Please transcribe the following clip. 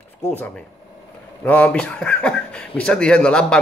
Scusami. No, mi sta dicendo la.